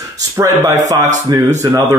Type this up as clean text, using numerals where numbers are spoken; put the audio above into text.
Spread by Fox News and other